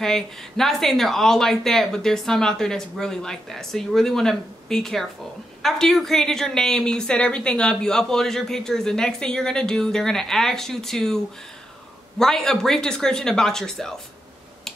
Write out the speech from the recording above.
Okay, not saying they're all like that, but there's some out there that's really like that. So you really want to be careful. After you created your name and you set everything up, you uploaded your pictures, the next thing you're going to do, they're going to ask you to write a brief description about yourself.